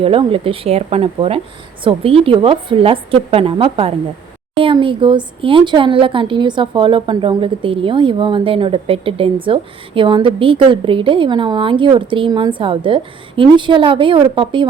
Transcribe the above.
உங்களுக்கு ஷேர் பண்ண போகிறேன். ஸோ வீடியோவை ஃபுல்லாக ஸ்கிப் பண்ணாமல் பாருங்கள். ஏ அமிகோஸ், என் சேனலை கண்டினியூஸாக ஃபாலோ பண்ணுறவங்களுக்கு தெரியும், இவன் வந்து என்னோடய பெட்டு டென்சோ. இவன் வந்து பீகிள் ப்ரீடு. இவனை வாங்கி ஒரு 3 மந்த்ஸ் ஆகுது. இனிஷியலாகவே ஒரு பப்பி.